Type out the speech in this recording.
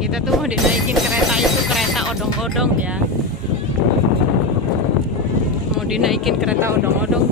Kita tuh mau dinaikin kereta itu, kereta odong-odong ya. Mau dinaikin kereta odong-odong.